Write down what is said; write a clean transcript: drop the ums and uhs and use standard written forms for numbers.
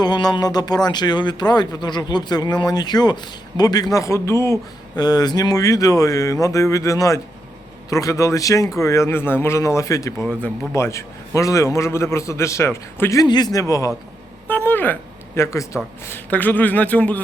Нам треба пораньше його відправити, тому що в хлопців нема нічого. Бобік на ходу, зніму відео, і треба його відігнати трохи далеченько, я не знаю, може, на лафеті поведемо, побачу. Можливо, може, буде просто дешевше. Хоч він їсть небагато. А може, якось так. Так що, друзі, на цьому буду.